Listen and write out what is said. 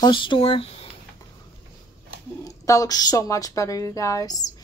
Store. That looks so much better, you guys.